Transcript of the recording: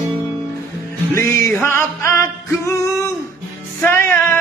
Lihat aku, saya.